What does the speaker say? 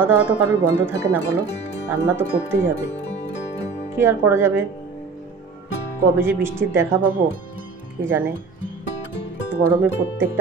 দাওয়া তো কারোর বন্ধ থাকে না বলো, রান্না তো করতেই হবে। কী আর করা যাবে, কবে যে বৃষ্টির দেখা পাবো কে জানে। গরমে প্রত্যেকটা।